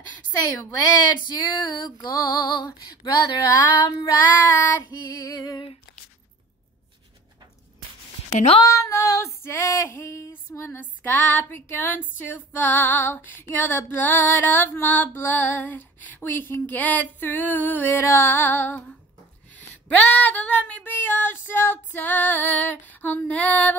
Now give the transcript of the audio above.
Saying, where'd you go? Brother, I'm right here. And on those days when the sky begins to fall, you're the blood of my blood. We can get through it all. Brother, let me be your shelter. I'll never